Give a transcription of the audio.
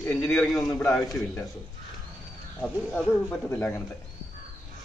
Engineering ഒന്നും ഇവിടെ ആവശ്യമില്ല. സോ അത് പറ്റത്തില്ല അങ്ങനത്തെ.